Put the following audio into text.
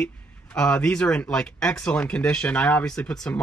These are in like excellent condition. I obviously put some